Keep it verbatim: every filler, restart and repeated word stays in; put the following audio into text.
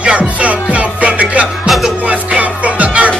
Some come from the cup, other ones come from the earth.